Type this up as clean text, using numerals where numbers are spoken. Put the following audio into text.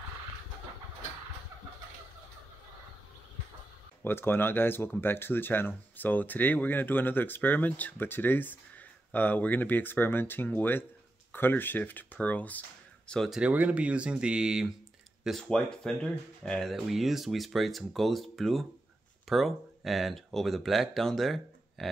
What's going on, guys? Welcome back to the channel. So today we're going to do another experiment, but today's we're going to be experimenting with Colorshift pearls. So today we're going to be using this white fender that we used. We sprayed some ghost blue pearl and over the black down there.